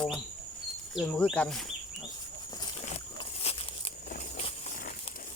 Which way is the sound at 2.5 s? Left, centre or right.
Centre.